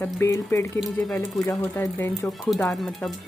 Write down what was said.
Bell पेड़ के नीचे पहले पूजा होता है, then Chakkshudan मतलब।